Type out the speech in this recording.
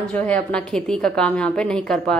जो है अपना खेती का काम यहाँ पे नहीं कर पा।